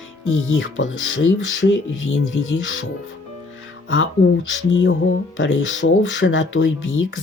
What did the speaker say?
І їх полишивши, він відійшов. А учні його, перейшовши на той бік,